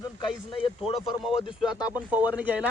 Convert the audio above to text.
अजून काहीच नाही, थोडंफार मावा दिसतोय. आता आपण फवारणी घ्यायला.